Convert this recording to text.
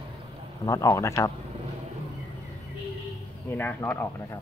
น็อตออกนะครับ นี่นะน็อตออกนะครับ